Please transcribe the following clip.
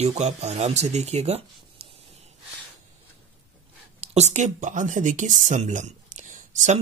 Video को आप आराम से देखिएगा। उसके बाद है देखिए समलंब।